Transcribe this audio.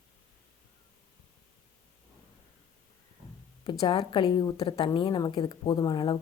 இப்போ ஜார் கழுவி ஊற்றுற தண்ணியே நமக்கு இதுக்கு போதுமான அளவுக்கு.